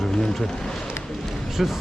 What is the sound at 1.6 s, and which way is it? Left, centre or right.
Speech, centre.